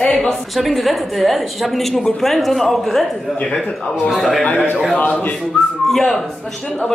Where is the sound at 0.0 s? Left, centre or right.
Centre.